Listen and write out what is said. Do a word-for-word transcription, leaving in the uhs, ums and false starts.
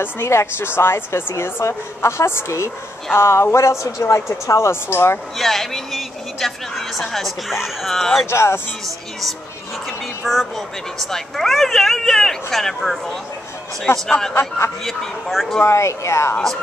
Does need exercise because he is a, a husky. Yeah. Uh, what else would you like to tell us, Laura? Yeah, I mean, he, he definitely is a husky. Look at that. Um, Gorgeous. He's, he's, he can be verbal, but he's like kind of verbal. So he's not like yippy barky. Right, yeah. He's